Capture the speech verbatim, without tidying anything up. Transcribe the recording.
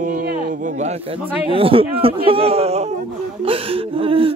Bakat.